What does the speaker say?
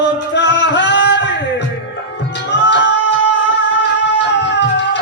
তাহারে।